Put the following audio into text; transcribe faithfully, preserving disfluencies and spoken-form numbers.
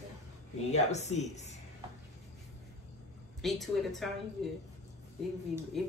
You ain't got but six. Eat two at a time, you good. It be, it.